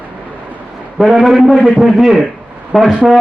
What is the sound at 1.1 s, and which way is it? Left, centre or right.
Speech, centre.